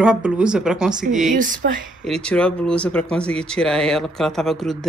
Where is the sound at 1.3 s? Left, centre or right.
Right.